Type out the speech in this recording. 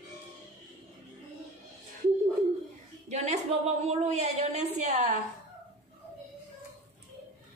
Jones bobo mulu ya, Jones ya.